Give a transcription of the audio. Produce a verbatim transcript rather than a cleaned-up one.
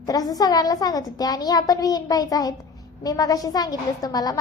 तर असं सगळ्यांना सांगत होते. आणि ह्या पण विहीनबाईच आहेत, मी मगाशी सांगितलंच तुम्हाला.